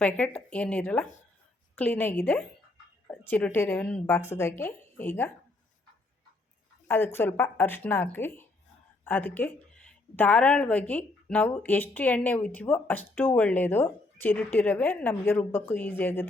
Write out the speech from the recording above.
Packet ಏನಿರಲ್ಲ, ಕ್ಲೀನಾಗಿದೆ. ಚಿರೋಟಿ ರವೆನ ಬಾಕ್ಸಿಗೆ ಹಾಕಿ ಈಗ ಅದಕ್ಕೆ ಸ್ವಲ್ಪ ಅರಿಶಿನ ಹಾಕಿ, ಅದಕ್ಕೆ ಧಾರಾಳವಾಗಿ ನಾವು ಎಷ್ಟು ಎಣ್ಣೆ ಉಯ್ತೀವೋ ಅಷ್ಟು ಒಳ್ಳೆಯದು. ಚಿರೋಟಿ ರವೆ ನಮಗೆ ರುಬ್ಬಕ್ಕೂ ಈಸಿ ಆಗುತ್ತೆ.